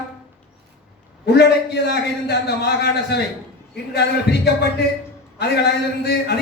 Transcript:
உள்ளடக்கியதாக இருந்த அந்த மாகாண சபை இன்று அதுகள் பிரிக்கப்பட்டு அதுகள் அதிலிருந்து.